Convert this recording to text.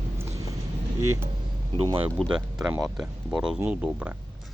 І, думаю, буде тримати борозну добре.